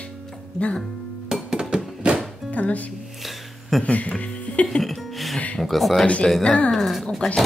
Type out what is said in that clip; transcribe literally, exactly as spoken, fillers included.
なあ、楽しみ。もう一回触りたいな。おかしい。